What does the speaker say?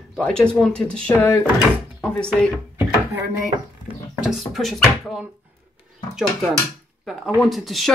But I just wanted to show, obviously, bear with me, just push it back on, job done. But I wanted to show